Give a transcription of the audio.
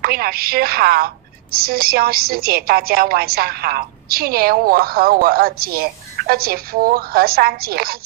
魏老师好，师兄师姐大家晚上好。去年我和我二姐、二姐夫和三姐。